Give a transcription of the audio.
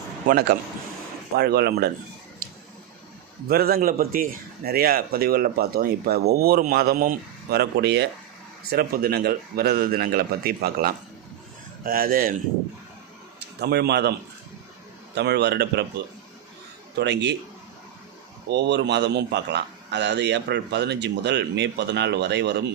வணக்கம், வாழ்க வளமுடன். விரதங்களை பற்றி நிறையா பதிவுகளில் பார்த்தோம். இப்போ ஒவ்வொரு மாதமும் வரக்கூடிய சிறப்பு தினங்கள், விரத தினங்களை பற்றி பார்க்கலாம். அதாவது தமிழ் மாதம், தமிழ் வருட பிறப்பு தொடங்கி ஒவ்வொரு மாதமும் பார்க்கலாம். அதாவது ஏப்ரல் 15 முதல் மே 14 வரை வரும்.